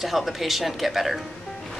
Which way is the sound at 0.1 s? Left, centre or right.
Centre.